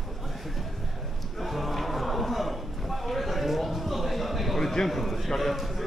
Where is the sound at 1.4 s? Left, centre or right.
Centre.